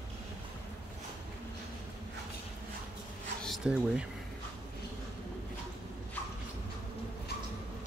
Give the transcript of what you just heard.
Stairway.